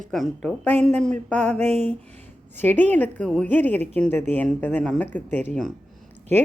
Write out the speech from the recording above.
Welcome to Painthamizh Paavai. செடிகளுக்கு உயிர் இருக்கின்றது என்பது நமக்கு தெரியும்.